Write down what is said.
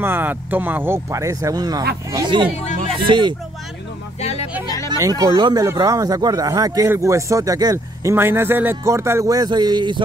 Tomahawk, parece una así. Sí. En Colombia lo probamos, ¿se acuerda? Ajá, que es el huesote aquel. Imagínese, le corta el hueso y